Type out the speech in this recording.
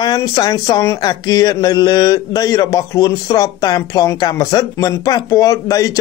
បានសាងសង់អគារនៅលើដីរបស់ខ្លួនស្របតាមប្លង់កម្មសិទ្ធិ មិនប៉ះពាល់ដី។